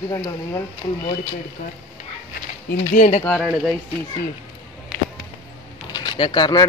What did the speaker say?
ഇത് കണ്ടോ നിങ്ങൾ, full modified car, ഇന്ത്യന്റെ കാറാണ് ഗൈസ്. CC ഞാൻ കർണാടക.